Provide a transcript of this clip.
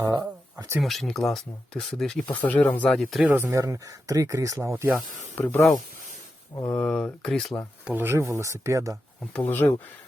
А в цій машині класно. Ти сидиш і пасажирам ззаді три розмірні, три крісла. От я прибрав крісла, положив велосипеда, он положив.